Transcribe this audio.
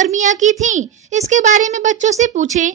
गर्मियां की थीं, इसके बारे में बच्चों से पूछें।